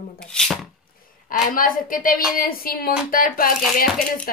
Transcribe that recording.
Montar. Además es que te vienen sin montar para que veas que no está.